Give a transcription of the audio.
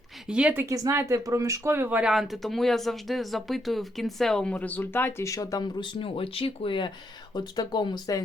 Є такі, знаєте, проміжкові варіанти, тому я завжди запитую в кінцевому результаті, що там русню очікує, от в такому сенсі.